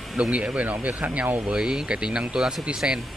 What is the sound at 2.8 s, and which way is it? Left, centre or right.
Speech, right.